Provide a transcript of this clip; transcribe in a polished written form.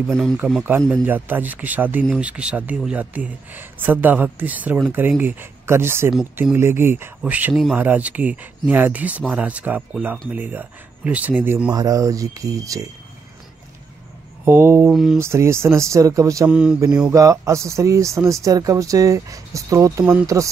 बना उनका मकान बन जाता है, जिसकी शादी नहीं हुई उसकी शादी हो जाती है। श्रद्धा भक्ति से श्रवण करेंगे, कर्ज से मुक्ति मिलेगी और शनि महाराज की, न्यायाधीश महाराज का आपको लाभ मिलेगा। बोले शनिदेव महाराज की जय। ओम श्री शनैश्चर कवचम विनियोगा। अस श्री शनैश्चर कवचे स्तोत्र मंत्र।